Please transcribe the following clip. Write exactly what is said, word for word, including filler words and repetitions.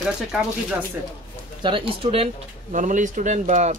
এটা হচ্ছে কাবুকি brush set. যারা student, normally student বা।